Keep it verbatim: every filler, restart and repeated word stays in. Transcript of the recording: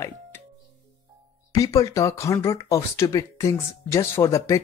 People talk hundred of stupid things just for the pet.